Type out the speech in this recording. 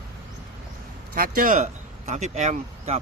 Charger 30 แอมป์กับ